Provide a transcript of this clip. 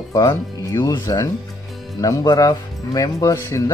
Upon use and number of members in the.